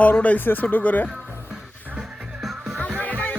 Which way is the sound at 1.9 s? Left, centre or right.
Centre.